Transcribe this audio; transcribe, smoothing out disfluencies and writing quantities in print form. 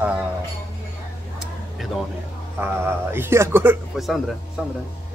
Perdão, né? E agora foi Sandra. Sandra.